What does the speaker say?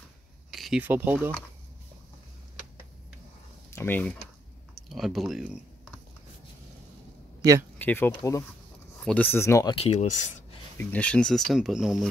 Keyfob holder. I mean, I believe, yeah, keyfob holder. Well, this is not a keyless ignition system, but normally